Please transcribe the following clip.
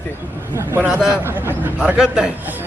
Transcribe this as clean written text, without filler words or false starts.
पण आता हरकत नाही.